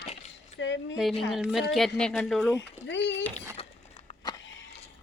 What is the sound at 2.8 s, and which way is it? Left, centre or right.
Speech, left.